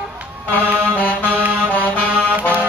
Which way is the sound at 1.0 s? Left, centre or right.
Left.